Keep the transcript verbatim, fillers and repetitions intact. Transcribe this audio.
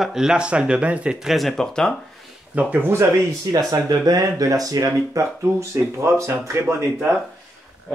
La salle de bain, c'est très important. Donc, vous avez ici la salle de bain, de la céramique partout, c'est propre, c'est en très bon état.